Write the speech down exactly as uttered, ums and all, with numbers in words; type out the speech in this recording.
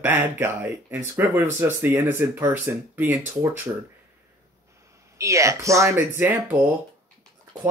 Bad guy, and Squidward was just the innocent person being tortured. Yes. A prime example,